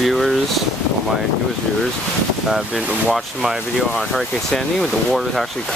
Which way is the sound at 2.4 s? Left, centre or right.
Centre.